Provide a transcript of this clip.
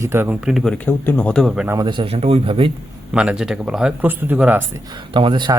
এবং প্রিলি পরীক্ষায় উত্তীর্ণ হতে পারবেন। আমাদের সাজেশনটা ওইভাবেই মানে যেটাকে বলা হয় প্রস্তুতি করা আছে। তো আমাদের।